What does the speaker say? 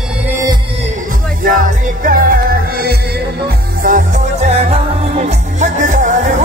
यारी।